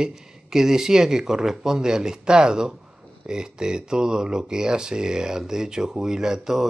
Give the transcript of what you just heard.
Que decía que corresponde al Estado todo lo que hace al derecho jubilatorio.